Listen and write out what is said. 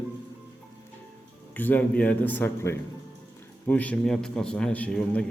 Güzel bir yerde saklayın. Bu işlemi yaptıktan sonra her şey yoluna.